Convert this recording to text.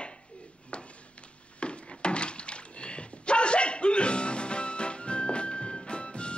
Çalışın!